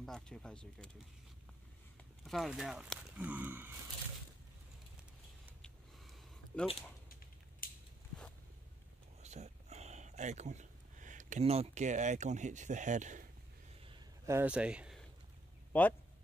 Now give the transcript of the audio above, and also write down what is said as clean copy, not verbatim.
Back to a place to go to. Without a doubt. Nope. What's that? Acorn. Cannot get acorn hit to the head. That is a what?